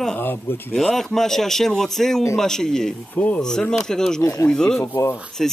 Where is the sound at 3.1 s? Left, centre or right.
Centre.